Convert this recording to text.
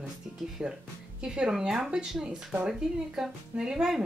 Кефир. Кефир у меня обычный, из холодильника. Наливаем.